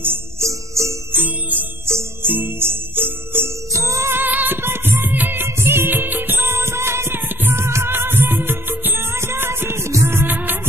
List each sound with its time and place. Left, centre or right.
0.0 s music: right
1.1 s music: right
4.2 s music: right